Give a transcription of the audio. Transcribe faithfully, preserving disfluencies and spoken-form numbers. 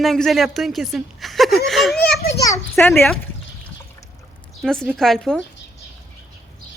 Güzel yaptığın kesin. Ben de yapacağım. Sen de yap. Nasıl bir kalp o?